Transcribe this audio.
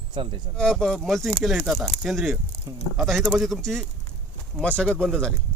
चालतंय चालतंय. मल्चिंग केलं इथं आता सेंद्रिय. आता इथं म्हणजे तुमची मशागत बंद झाली.